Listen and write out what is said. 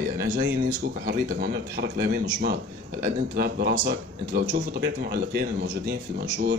يعني جايين يمسكوك حريتك، ممنوع تتحرك لا يمين وشمال. هالقد انت براسك؟ انت لو تشوفوا طبيعة المعلقين الموجودين في المنشور.